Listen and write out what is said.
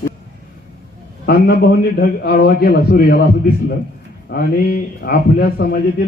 अण्णाभाऊंनी ढग आडवा केला सूर्याला असं दिसलं आणि आपल्या समाजातील.